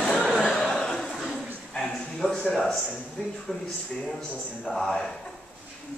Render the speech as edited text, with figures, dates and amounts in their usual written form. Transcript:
And he looks at us and literally stares us in the eye.